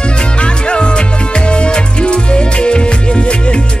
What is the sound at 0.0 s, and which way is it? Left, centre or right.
Music, left.